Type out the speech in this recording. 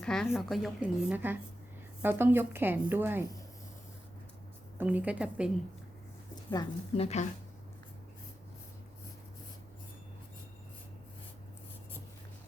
คะ เราก็ยกอย่างนี้นะคะ เราต้องยกแขนด้วย ตรงนี้ก็จะเป็น หลังนะคะ